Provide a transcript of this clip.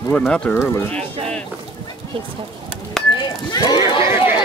It wasn't out there earlier. I think so.